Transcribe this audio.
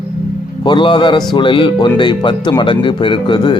பொருளாதார சூழலில் ஒன்றை 10 மடங்கு பெருக்குவது.